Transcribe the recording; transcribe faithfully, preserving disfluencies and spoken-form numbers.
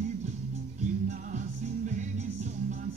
Kvinna sin väg i sommaren.